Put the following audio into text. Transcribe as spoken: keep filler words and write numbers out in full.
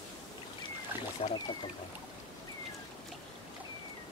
Masarap pa ba?